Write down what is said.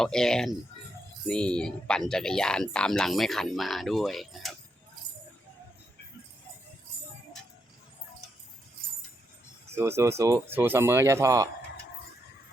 แอน นี่ปั่นจักรยานตามหลังแม่ขันมาด้วยนะครับ สู้สู้สู้สู้เสมออย่าท้อ